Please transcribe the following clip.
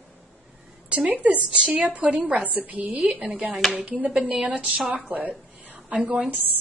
To make this chia pudding recipe, and again I'm making the banana chocolate, I'm going to